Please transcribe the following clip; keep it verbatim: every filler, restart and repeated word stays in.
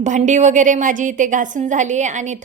भांडी वगैरे माझी इथे घासून झाली आणि.